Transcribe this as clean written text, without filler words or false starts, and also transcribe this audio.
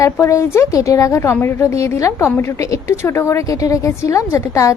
তারপরে এই যে কেটে রাখা টমেটোটা দিয়ে দিলাম। টমেটোটা একটু ছোট করে কেটে রেখেছিলাম যাতে।